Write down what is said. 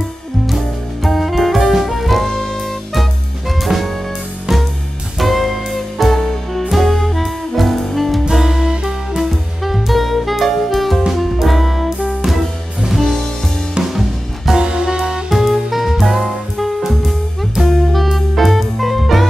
(no speech)